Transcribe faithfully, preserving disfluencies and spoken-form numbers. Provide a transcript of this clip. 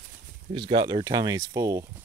Who's got their tummies full?